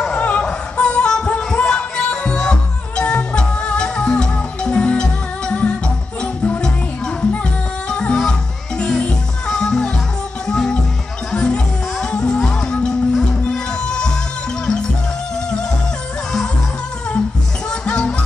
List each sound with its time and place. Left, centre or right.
0.1 s music: centre
7.9 s music: centre
17.6 s music: centre